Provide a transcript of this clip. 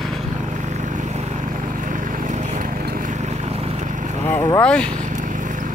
All right.